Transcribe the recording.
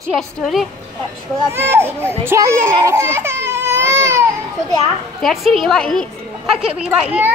See a story? Tell you now. So they are. There, see what you want to eat. Pick out what you want to eat.